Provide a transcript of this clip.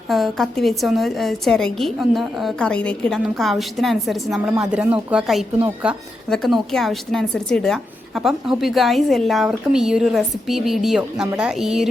കത്തി വെച്ചൊന്ന് ചിരകി ഒന്ന് കറിയിലേക്ക് ഇടാം. നമുക്ക് ആവശ്യത്തിനനുസരിച്ച് നമ്മൾ മധുരം നോക്കുക, കയ്പ്പ് നോക്കുക, അതൊക്കെ നോക്കി ആവശ്യത്തിനനുസരിച്ച് ഇടുക. അപ്പം hope you guys എല്ലാവർക്കും ഈ ഒരു റെസിപ്പി വീഡിയോ, നമ്മുടെ ഈ ഒരു